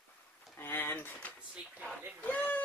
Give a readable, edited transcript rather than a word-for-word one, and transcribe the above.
And